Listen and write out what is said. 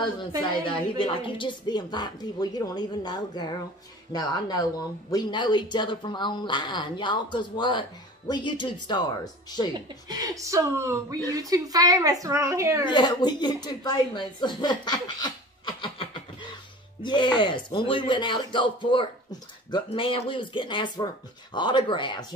Husband say, though, he'd be like, you just be inviting people you don't even know, girl. No, I know them. We know each other from online, y'all, because what? We YouTube stars. Shoot. So, we YouTube famous around here. Yeah, we YouTube famous. Yes, when we went out at Gulfport, man, we was getting asked for autographs.